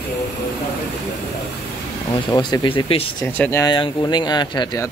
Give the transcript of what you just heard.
Oh, tipis-tipis. Gensetnya yang kuning ada di atas.